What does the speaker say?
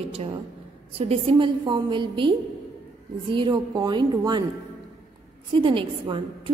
So decimal form will be 0.1. See the next one.